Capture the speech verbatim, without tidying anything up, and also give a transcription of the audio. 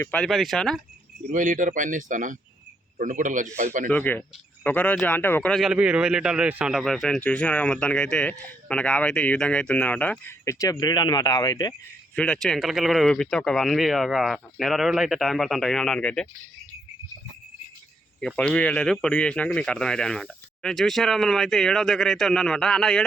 పది పది ఇస్తానా? ఇరవై లీటర్ పైన ఇస్తానా, రెండు పూటలు కలిసి పది పన్నెండు. ఓకే, ఒకరోజు అంటే ఒకరోజు కలిపి ఇరవై లీటర్లు ఇస్తా ఉంటా ఫ్రెండ్స్. చూసినారు మొత్తానికి అయితే మనకు ఆవు అయితే ఈ విధంగా అవుతుంది అనమాట. హెచ్ఎఫ్ బ్రీడ్ అనమాట ఆవు అయితే. ఫీడ్ వచ్చి ఎంకలకలు కూడా చూపిస్తే ఒక వన్ వీక్, ఒక నెల రోజులు అయితే టైం పడుతుంటాయి వినడానికి అయితే. ఇక పొడుగు చేయలేదు, పొడుగు చేసినాక మీకు అర్థమవుతాయి అనమాట. చూసినారా, మనం అయితే ఏడవ దగ్గర అయితే ఉన్నానమాట అన్న. ఏడో.